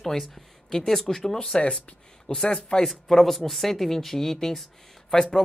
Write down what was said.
Quem tem esse costume é o CESP. O CESP faz provas com 120 itens, faz provas